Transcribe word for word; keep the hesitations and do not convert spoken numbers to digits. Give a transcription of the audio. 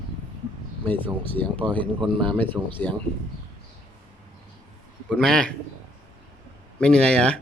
ไม่ส่งเสียง พอเห็นคนมาไม่ส่งเสียง บุญมา ไม่เหนื่อยเหรอ?